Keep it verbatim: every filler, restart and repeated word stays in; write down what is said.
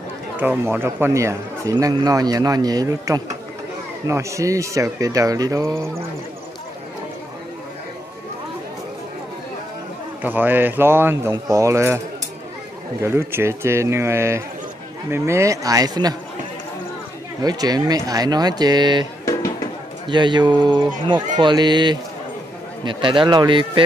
Cho mỏ cho con nè chỉ năng no nhẹ no nhẹ lúc trong nó xí sợ bị đời đi đó cho khỏi lo giống bỏ rồi cái lúc chế chế nữa mẹ mẹ ai xin nè nói chuyện mẹ ai nói chế giờ dù một khoa đi nhà tại đó lâu đi.